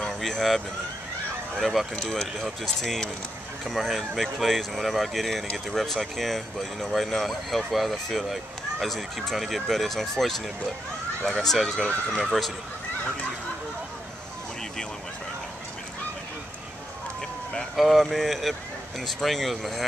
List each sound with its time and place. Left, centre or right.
0.0 s vehicle: centre
1.6 s speech: centre
12.1 s speech: centre
17.7 s speech: centre